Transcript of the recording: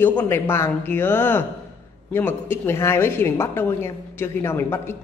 Thiếu con đại bàng kìa. Nhưng mà X12 mấy khi mình bắt đâu anh em. Chưa khi nào mình bắt.